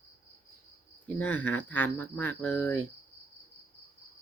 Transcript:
ที่น่าหาทานมากๆเลย